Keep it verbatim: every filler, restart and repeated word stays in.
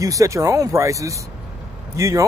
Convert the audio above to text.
You set your own prices. You your